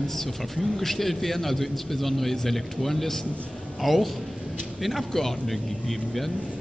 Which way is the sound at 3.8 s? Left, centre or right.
Centre.